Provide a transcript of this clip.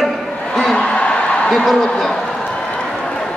Di perutnya.